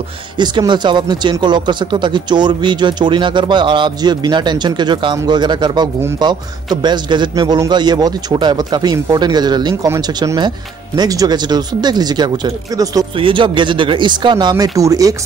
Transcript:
इसके मदद से आप अपने चेन को लॉक कर सकते हो ताकि चोर भी जो है चोरी ना कर पाए और आप जो बिना टेंशन के जो काम वगैरह कर पाओ, घूम पाओ। तो बेस्ट गैजेट में बोलूंगा, ये बहुत ही छोटा है बट काफी इंपॉर्टेंट गैजेट है। Link comment section में है। नेक्स्ट जो गैजेट है दोस्तों देख लीजिए क्या कुछ है। ओके दोस्तों, तो ये जो आप गैजेट देख रहे हैं इसका नाम है टूर। एक।